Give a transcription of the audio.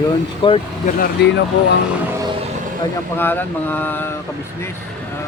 Yun, Court Bernardino po ang kanyang pangalan, mga kabisnes.